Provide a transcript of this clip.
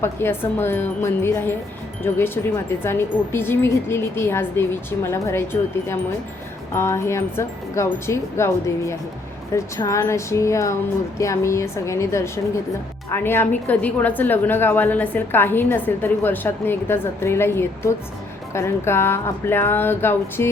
बाकी असं मंदिर आहे जोगेश्वरी मातेचं आणि ओटी जी मी घेतलेली ती ह्याच देवीची मला भरायची होती, त्यामुळे हे आमचं गावची गावदेवी आहे. तर छान अशी मूर्ती, आम्ही सगळ्यांनी दर्शन घेतलं. आणि आम्ही कधी कोणाचं लग्न गावाला नसेल, काही नसेल तरी वर्षातून एकदा जत्रेला येतोच, कारण का आपल्या गावची.